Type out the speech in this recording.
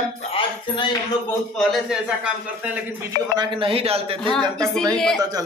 आज से नहीं, हम लोग बहुत पहले से ऐसा काम करते हैं, लेकिन वीडियो बना के नहीं डालते थे, हाँ, जनता को नहीं पता चलता।